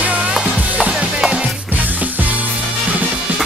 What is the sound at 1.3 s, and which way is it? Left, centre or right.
Music, right.